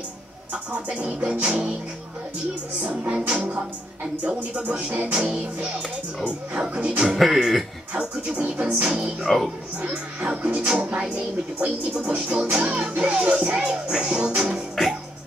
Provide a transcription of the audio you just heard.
I can't believe the cheek. Some man wake up and don't even brush their teeth. Oh. How could you do that? How could you even speak? Oh. How could you talk my name when you ain't even brushed your teeth? Brush your teeth. Brush your teeth. Hey.